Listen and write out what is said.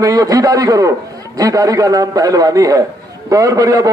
नहीं है, जीदारी करो, जीदारी का नाम पहलवानी है। बहुत बढ़िया।